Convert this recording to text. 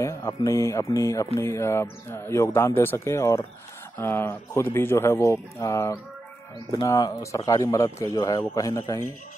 अपनी अपनी अपनी योगदान दे सके और खुद भी जो है वो बिना सरकारी मदद के जो है वो कहीं ना कहीं।